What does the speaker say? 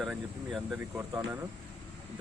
అని చెప్పి మీ అందరినీ కోరుతా ఉన్నాను.